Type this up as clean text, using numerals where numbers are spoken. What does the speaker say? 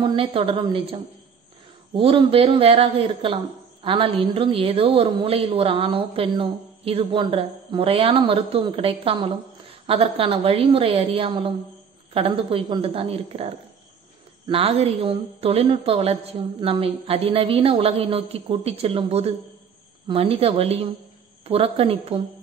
முன்னே தொடரும் நிஜம். ஊரும் பேரும் வேறாக இருக்கலாம். ஆனால் இன்றும் ஏதோ ஒரு மூலையில் ஒரு ஆணோ பெண்ணோ இது போன்ற முறையான மருத்துவம் கிடைக்காமலும் அதற்கான வழிமுறை அறியாமலும் கடந்து போய் கொண்டுதான் இருக்கிறார்கள். நாகரிகமும் தொழில்நுட்ப வளர்ச்சியும் நம்மை அதிநவீன உலகை நோக்கி கூட்டிச் செல்லும் போது மனித வலியும் புறக்கணிப்பும்.